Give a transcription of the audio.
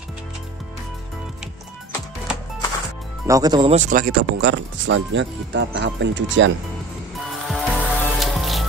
Nah oke teman-teman, setelah kita bongkar, selanjutnya kita tahap pencucian.